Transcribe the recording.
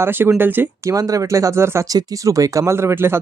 1200 क्विंटलचे किमान दर भेटले 7730 रुपये, कमाल दर भेटले.